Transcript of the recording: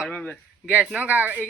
Guys, no ka.